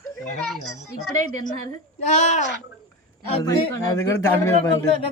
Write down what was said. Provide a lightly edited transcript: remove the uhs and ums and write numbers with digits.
ఇప్పుడే తిన్నారు. అది కూడా దాని మీద పడింది.